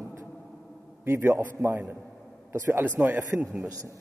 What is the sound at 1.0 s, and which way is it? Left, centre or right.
A man's voice, right.